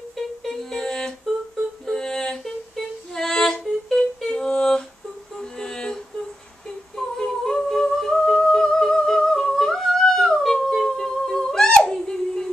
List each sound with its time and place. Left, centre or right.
0.4 s music: centre
4.5 s a sound: centre
5.4 s music: centre
7.2 s humming: centre
10.7 s music: centre
11.9 s a sound: centre